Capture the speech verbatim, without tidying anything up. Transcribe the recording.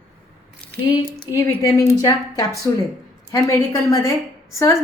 ही E व्हिटॅमिनच्या capsule आहेत. ह्या मेडिकलमध्ये सहज.